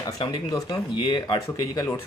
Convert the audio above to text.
अस्सलाम वालेकुम दोस्तों, ये 800 kg का लोड।